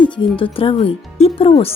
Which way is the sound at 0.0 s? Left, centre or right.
Centre.